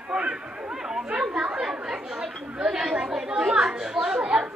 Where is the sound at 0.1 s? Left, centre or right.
Right.